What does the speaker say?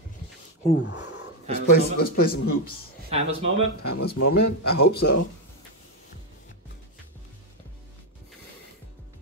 Ooh. Let's play some hoops. Timeless moment? Timeless moment? I hope so.